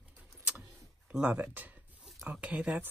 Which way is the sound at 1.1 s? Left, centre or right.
Centre.